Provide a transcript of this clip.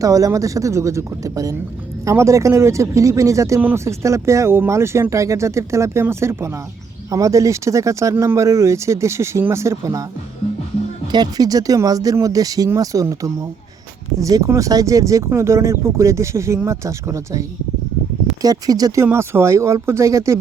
তাহলে আমাদের সাথে যোগাযোগ করতে পারেন। আমাদের এখানে রয়েছে ফিলিপিনি জাতের মনোসেক্স তেলাপিয়া ও মালয়েশিয়ান টাইগার জাতের তেলাপিয়া মাছের পোনা। আমাদের লিস্টে থাকা 4 নম্বরে রয়েছে দেশি শিং মাছের পোনা। ক্যাটফিশ জাতীয় মাছদের মধ্যে শিং মাছ অন্যতম। যে কোনো সাইজের যে কোনো ধরনের পুকুরে দেশি শিং মাছ চাষ করা যায়। ক্যাটফিশ জাতীয় মাছ হওয়ায় অল্প জায়গাতে।